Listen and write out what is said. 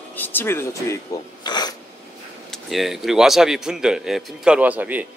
시치미도 저쪽에 있고, 예, 그리고 와사비 분들, 예, 분가루 와사비.